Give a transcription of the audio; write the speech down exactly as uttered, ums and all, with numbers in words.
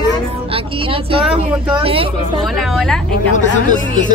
Aquí todos juntos. Hola, hola, encantada, muy bien.